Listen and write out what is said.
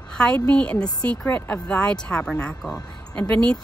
Hide me in the secret of thy tabernacle, and beneath